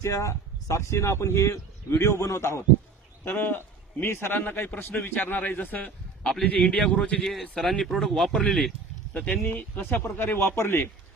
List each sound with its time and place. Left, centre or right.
0.0 s speech: left
3.2 s a man's voice: left; by 8.7 s centre
9.1 s a man's voice: left